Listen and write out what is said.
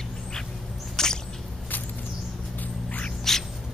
(no speech)